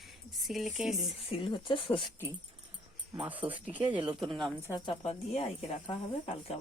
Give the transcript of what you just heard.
সিলকে seal হচ্ছে ষষ্ঠী, মা ষষ্ঠীকে যে নতুন গামছা চাপা দিয়ে আজকে রাখা হবে, কালকে।